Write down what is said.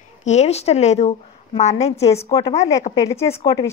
ఏమిష్టం లేదు? మా అన్నయ్యని చేసుకోవటమా లేక పెళ్లి చేసుకోవటం?